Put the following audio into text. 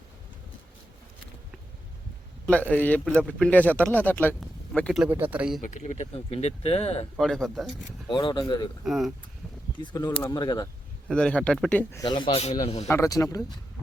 అట్లా ఎప్పుడు పిండి వేసేస్తారా లేదా అట్లా బకెట్లో పెట్టేస్తారా? అయ్యి బకెట్లు పెట్టేస్తాం. పిండి ఎత్తే పాడైపోద్దా? పాడవడం కాదు, తీసుకునే వాళ్ళు నమ్మరు కదా. అదే అట్ట పెట్టి బెల్లం పాకం వెళ్ళి అనుకుంటా. ఆర్డర్ వచ్చినప్పుడు.